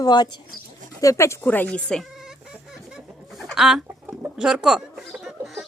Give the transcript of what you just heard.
Ти опять в курей їси. А, Жорко?